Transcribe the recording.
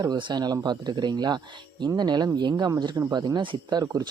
விவசாய நிலம் பார்த்துட்டு இருக்கிறீங்களா? இந்த நிலம் எங்கே அமைஞ்சிருக்குன்னு பார்த்தீங்கன்னா சித்தார்குறிச்சி.